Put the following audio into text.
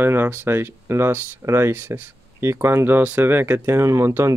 En las raíces. Y cuando se ve que tiene un montón.